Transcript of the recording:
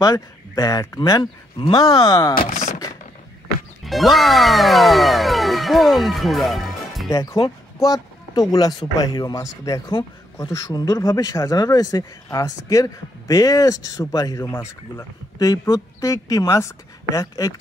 Batman mask. Wow বন্ধুরা, দেখো কতগুলা super hero mask, দেখো কত সুন্দরভাবে সাজানো রয়েছে আজকের best super hero মাস্কগুলো। তো এই প্রত্যেকটি মাস্ক এক এক।